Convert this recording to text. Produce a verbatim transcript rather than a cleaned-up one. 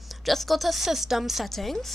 Just go to system settings.